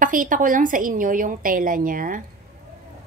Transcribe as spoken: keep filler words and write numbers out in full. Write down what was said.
Pakita ko lang sa inyo yung tela niya.